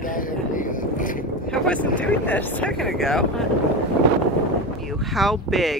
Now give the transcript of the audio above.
I wasn't doing that a second ago. How big